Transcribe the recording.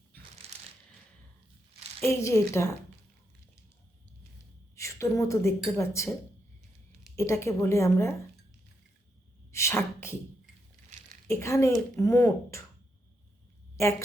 এই যে এটা সুতোর মতো দেখতে পাচ্ছেন, এটাকে বলে আমরা সাক্ষী। এখানে মোট এক।